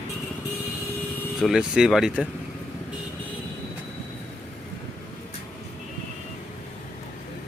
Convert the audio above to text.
চলে এসেছি এই বাড়িতে।